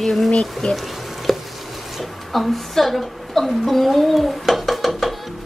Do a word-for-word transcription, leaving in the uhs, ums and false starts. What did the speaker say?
You make it. Ang sarap, ang bango.